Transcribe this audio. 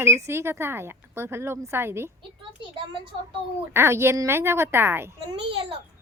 ดูซิกระต่ายอ่ะ เปิดพัดลมใส่ดิ ไอตัวสีดำมันโชว์ตูด อ้าวเย็นไหมเจ้ากระต่าย มันไม่เย็นหรอก